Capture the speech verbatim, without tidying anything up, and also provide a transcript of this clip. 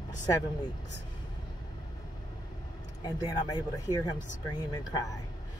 Seven weeks. And then I'm able to hear him scream and cry.